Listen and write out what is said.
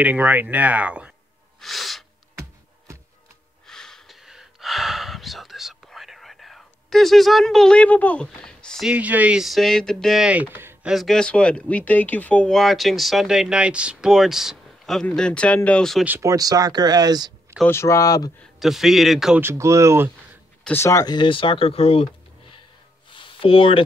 Right now. I'm so disappointed right now. This is unbelievable. CJ saved the day. As guess what? We thank you for watching Sunday Night Sports of Nintendo Switch Sports Soccer as Coach Rob defeated Coach Glue to his soccer crew 4-3.